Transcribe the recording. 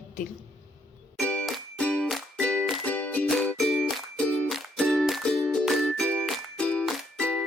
निघतील.